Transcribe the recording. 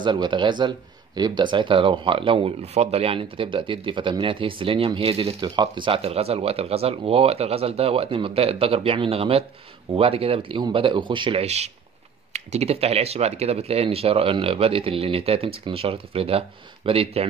ويتغازل. يبدا ساعتها لو يفضل يعني انت تبدا تدي فيتامينات، هي السيلينيوم هي دي اللي بتتحط ساعة الغزل وقت الغزل. وهو وقت الغزل ده وقت ما الدجر بيعمل نغمات، وبعد كده بتلاقيهم بداوا يخشوا العش. تيجي تفتح العش بعد كده بتلاقي ان بدات النتايه تمسك النشاره تفردها، بدات تعمل.